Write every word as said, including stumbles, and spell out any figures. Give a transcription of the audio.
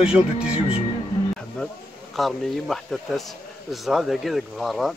Région de Tizi Ouzou. محمد قارني محتتس الزغا ذاكي ذاك برا.